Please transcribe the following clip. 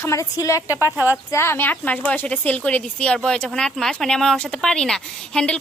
খামারে ছিল একটা পাঠা বাচ্চা, আমি 8 মাস বয়স এটা সেল করে দিছি। ওর বয়স যখন 8 মাস, মানে আমার ওর সাথে পারি না হ্যান্ডেল।